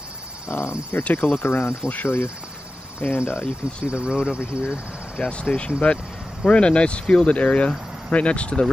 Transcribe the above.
Here, take a look around. We'll show you. And you can see the road over here, gas station. But we're in a nice fielded area right next to the